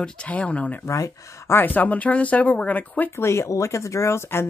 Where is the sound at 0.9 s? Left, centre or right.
Left.